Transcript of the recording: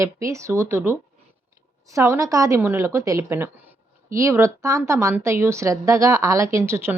చెప్పి సూతుడు శౌనకాది మునులకు తెలిపెను. ఈ వృత్తాంతమంతయు శ్రద్ధగా ఆలకించుచున్న.